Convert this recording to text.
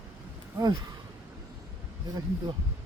아휴, 내가 힘들어.